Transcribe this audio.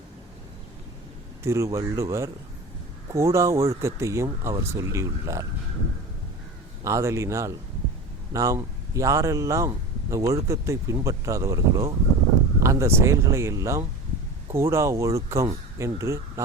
திருவள்ளுவர் கூடா ஒழுக்கத்தையும் அவர் சொல்லியுள்ளார். ஆதலினால் நாம் யாரெல்லாம் இந்த ஒழுக்கத்தை பின்பற்றாதவர்களோ அந்த செயல்களை எல்லாம் கூடா ஒழுக்கம் என்று.